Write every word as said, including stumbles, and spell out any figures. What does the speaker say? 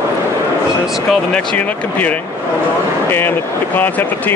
So this is called the Next Unit Computing, and the, the concept of team.